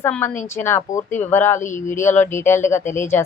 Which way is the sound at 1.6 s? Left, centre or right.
Left.